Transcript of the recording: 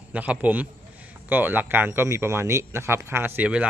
นะครับผม ก็หลักการก็มีประมาณนี้นะครับ ค่าเสียเวลา